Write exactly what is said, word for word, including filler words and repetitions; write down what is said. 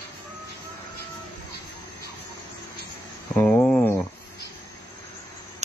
โอ้